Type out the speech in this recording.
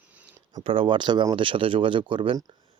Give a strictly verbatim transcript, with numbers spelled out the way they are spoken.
আপনারা হোয়াটসঅ্যাপে আমাদের সাথে যোগাযোগ করবেন।